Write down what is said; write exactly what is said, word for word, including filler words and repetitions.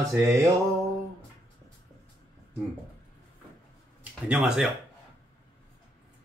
안녕하세요. 음. 안녕하세요.